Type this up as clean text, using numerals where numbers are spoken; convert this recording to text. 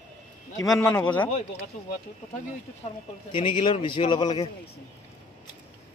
কিমান মান হ'ব ছাৰ? হয়, বগাটো হোৱাটো, তথাপিও এইটো থাৰ্মকল। 3 কিলোৰ বেছি ওলাব লাগে।